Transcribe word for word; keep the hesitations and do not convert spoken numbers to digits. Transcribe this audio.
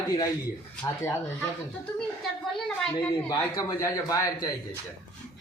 आधी राहिली आहे. हा, ते अजून विचारतो. तर तुम्ही इतक्यात बोलले ना बायका. नाही नाही, बायका म्हणजे अशा बाहेरच्या आहे त्याच्या.